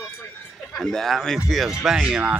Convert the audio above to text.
And the atmosphere is banging out.